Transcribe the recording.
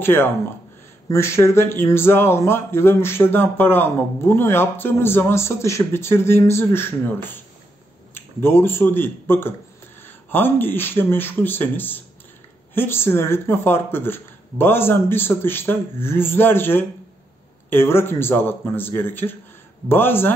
Okey alma, müşteriden imza alma ya da müşteriden para alma. Bunu yaptığımız zaman satışı bitirdiğimizi düşünüyoruz. Doğrusu o değil. Bakın, hangi işle meşgulseniz hepsinin ritmi farklıdır. Bazen bir satışta yüzlerce evrak imzalatmanız gerekir. Bazen